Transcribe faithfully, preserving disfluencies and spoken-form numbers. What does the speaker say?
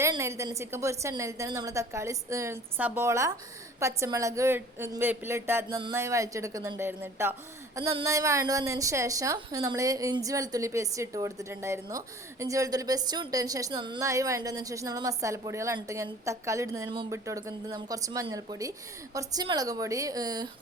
എണ്ണയിൽ തന്നെ, ചിക്കൻ പൊരിച്ച എണ്ണയിൽ തന്നെ നമ്മൾ തക്കാളി, സബോള, പച്ചമുളക്, വേപ്പിലിട്ട് അത് നന്നായി വഴറ്റെടുക്കുന്നുണ്ടായിരുന്നു കേട്ടോ. അത് നന്നായി വഴണ്ട് വന്നതിന് ശേഷം നമ്മൾ ഇഞ്ചി വെളുത്തുള്ളി പേസ്റ്റ് ഇട്ട് കൊടുത്തിട്ടുണ്ടായിരുന്നു. ഇഞ്ചി വെളുത്തുള്ളി പേസ്റ്റ് ഇട്ടതിന് ശേഷം നന്നായി വഴണ്ട് വന്നതിന് ശേഷം നമ്മൾ മസാലപ്പൊടികളാണ് കേട്ടോ ഞാൻ തക്കാളി ഇടുന്നതിന് മുമ്പ് ഇട്ട് കൊടുക്കുന്നത്. നമുക്ക് കുറച്ച് മഞ്ഞൾപ്പൊടി, കുറച്ച് മുളക് പൊടി.